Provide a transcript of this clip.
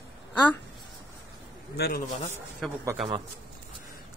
Ah. Ver onu bana. Çabuk bak ama.